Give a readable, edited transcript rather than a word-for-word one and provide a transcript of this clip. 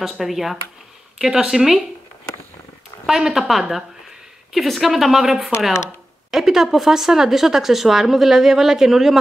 Παιδιά. Και το ασημί πάει με τα πάντα. Και φυσικά με τα μαύρα που φοράω. Έπειτα αποφάσισα να ντύσω τα αξεσουάρ μου, δηλαδή έβαλα καινούριο.